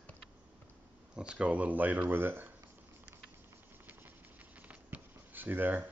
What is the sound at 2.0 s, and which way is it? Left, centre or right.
Speech, right.